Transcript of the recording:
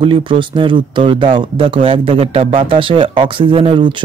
প্রশ্নের উত্তর দাও। দেখো, এক দাগেরটা, বাতাসে অক্সিজেনের উৎস।